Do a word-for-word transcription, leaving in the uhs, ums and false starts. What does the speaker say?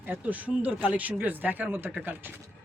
এত সুন্দর collection viewers, দেখার মতো একটা কালেকশন।